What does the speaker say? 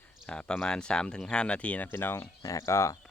ประมาณ 3-5 นาทีนะพี่น้องก็